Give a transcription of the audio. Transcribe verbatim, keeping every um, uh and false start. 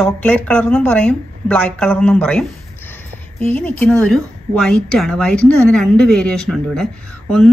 Chocolate കളറെന്നും പറയും, black കളറെന്നും പറയും. ഈ നിൽക്കുന്നത് ഒരു വൈറ്റ് ആണ്. വൈറ്റിന്റെ തന്നെ രണ്ട് വേരിയേഷൻ ഉണ്ട് ഇവിടെ. ഒന്ന്.